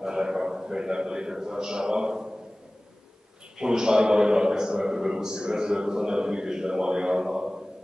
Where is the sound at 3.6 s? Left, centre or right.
Centre.